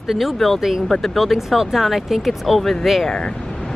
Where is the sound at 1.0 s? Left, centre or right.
Centre.